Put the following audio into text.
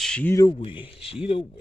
She the way. She the way.